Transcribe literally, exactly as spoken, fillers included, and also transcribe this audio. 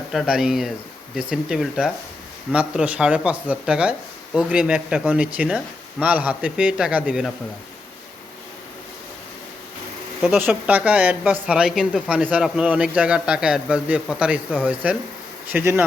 একটা dining dressing টেবিলটা মাত্র সাড়ে পাঁচ হাজার টাকায়। অগ্রিম এক টাকাও নিচ্ছি না, মাল হাতে পেয়ে টাকা দেবেন আপনারা। তো দর্শক, টাকা অ্যাডভান্স ছাড়াই কিন্তু ফার্নিচার আপনারা অনেক জায়গায় টাকা অ্যাডভান্স দিয়ে প্রতারিত হয়েছেন, সেজন্য।